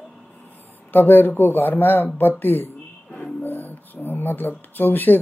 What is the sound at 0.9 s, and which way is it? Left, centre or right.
Speech, left.